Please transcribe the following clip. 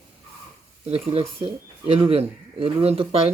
এটা কি লাগছে? এলুরেন, এলুরেন তো পাই।